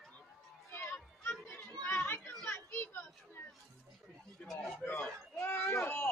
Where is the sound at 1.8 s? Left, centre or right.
Left.